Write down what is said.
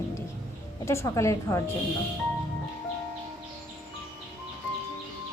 এটা সকালের খাওয়ার জন্য।